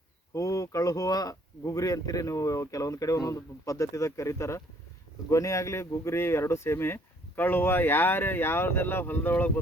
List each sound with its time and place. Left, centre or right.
0.3 s speech: left